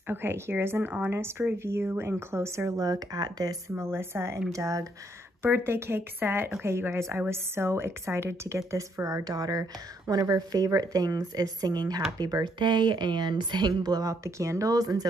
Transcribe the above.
Okay, here is an honest review and closer look at this Melissa and Doug birthday cake set. Okay, you guys, I was so excited to get this for our daughter. One of her favorite things is singing happy birthday and saying blow out the candles. And so